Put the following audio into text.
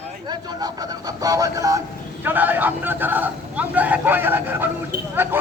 এর জন্য আপনাদের উদাত্ত আহ্বান জানাই, আমরা একই এলাকার মানুষ, একই।